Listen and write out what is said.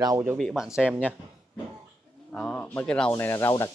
Rau cho quý vị các bạn xem nha. Đó, mấy cái rau này là rau đặc.